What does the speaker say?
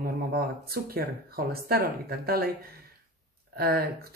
Normowała cukier, cholesterol i tak dalej.